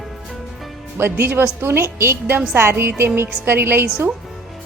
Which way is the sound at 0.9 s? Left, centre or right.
Right.